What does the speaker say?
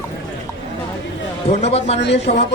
ধন্যবাদ মাননীয় সভাপতি।